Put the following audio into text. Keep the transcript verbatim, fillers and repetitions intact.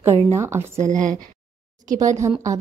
करना अफजल है। उसके बाद हम अब।